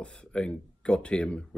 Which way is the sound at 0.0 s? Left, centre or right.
Left.